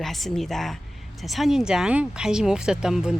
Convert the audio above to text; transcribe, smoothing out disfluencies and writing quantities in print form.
같습니다. 자, 선인장 관심 없었던 분.